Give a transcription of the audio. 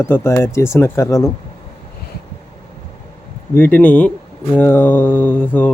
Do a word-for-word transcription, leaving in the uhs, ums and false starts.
తో తయారు చేసిన కర్రలు. వీటిని.